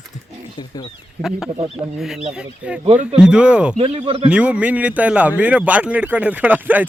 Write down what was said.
ಇದು ನೀವು ಮೀನ್ ಹಿಡಿತಾ ಇಲ್ಲ, ಮೀನು ಬಾಟ್ಲ್ ಹಿಡ್ಕೊಂಡು ಎತ್ಕೊಂಡು ಹೋಗ್ತಾ.